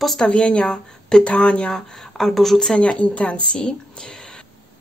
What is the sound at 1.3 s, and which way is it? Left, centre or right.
Speech, left.